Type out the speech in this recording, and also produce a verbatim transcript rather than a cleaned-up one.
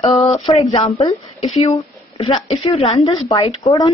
Uh, for example, if you if you run this bytecode on